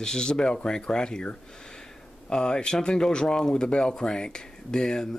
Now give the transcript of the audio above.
This is the Bellcrank right here. If something goes wrong with the Bellcrank, then